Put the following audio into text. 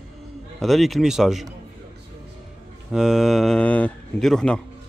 هذا ليك ال message. نديرو حنا.